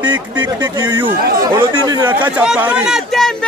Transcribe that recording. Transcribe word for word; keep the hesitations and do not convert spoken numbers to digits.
Big big big yuyu, olobi nini na kati ya Paris?